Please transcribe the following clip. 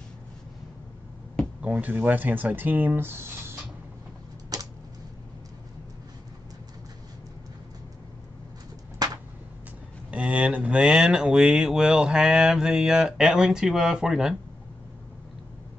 Going to the left-hand side teams. And then we will have the Etling to 49.